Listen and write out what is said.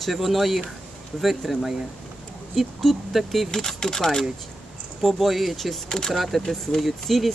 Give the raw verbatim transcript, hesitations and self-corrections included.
Чи воно їх витримає. І тут таки відступають, побоюючись утратити свою цілісність.